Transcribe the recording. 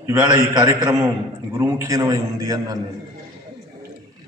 ఈవేళ ఈ కార్యక్రమం గురుముఖీనమై ఉంది అన్నాను నేను.